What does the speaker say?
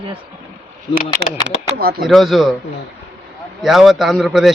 ఈరోజు యావత్ ఆంధ్రప్రదేశ్.